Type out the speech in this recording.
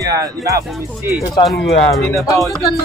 Li pa bon, mesye. Se sa nou ye a, men. Se nan pawòl de.